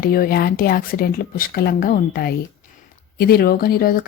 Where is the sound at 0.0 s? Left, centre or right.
Left.